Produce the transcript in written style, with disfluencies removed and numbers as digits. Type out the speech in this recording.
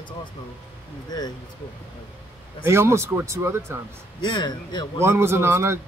Arsenal, he was there, he would score. Like, he almost scored two other times. Yeah. One was Onana.